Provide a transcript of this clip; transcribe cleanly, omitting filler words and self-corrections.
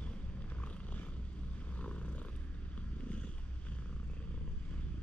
(no speech)